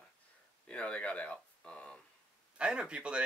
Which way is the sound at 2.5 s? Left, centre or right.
Centre.